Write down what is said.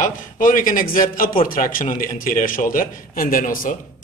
Or we can exert upward traction on the anterior shoulder and then also.